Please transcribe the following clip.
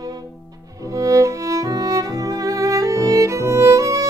(no speech)